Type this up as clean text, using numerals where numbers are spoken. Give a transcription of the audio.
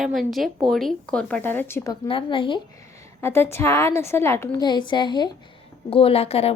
म्हणजे पोळी कोरपाटाला चिपकणार नाही. आता छान असं लाटून घ्यायचं आहे गोल आकारामध्ये.